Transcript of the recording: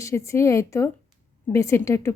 এসেছি। এই তো বেসিনটা একটু।